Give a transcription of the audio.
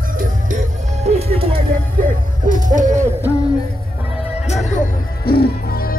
Pussy boy them dead. Pussy. Oh, two. Let's go.